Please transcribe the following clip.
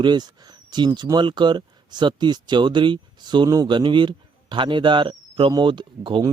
Suresh Chinchamalkar, Satish Chaudhari, Sonu Ganvir, Thanedar Pramod.